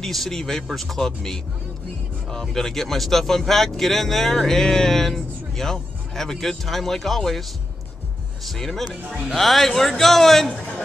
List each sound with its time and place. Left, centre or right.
0.0 s speech: centre
8.5 s speech: centre
10.5 s a sound: left